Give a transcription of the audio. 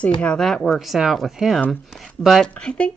See how that works out with him. But I think